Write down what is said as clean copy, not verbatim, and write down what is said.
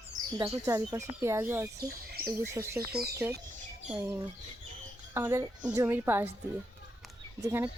দেখো চারিপাশে পেঁয়াজও আছে, এই যে সর্ষের ক্ষেত, এই আমাদের জমির পাশ দিয়ে যেখানে।